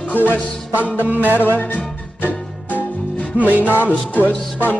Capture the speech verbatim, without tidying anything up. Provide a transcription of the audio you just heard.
Koos van der Merwe. My naam is Koos van.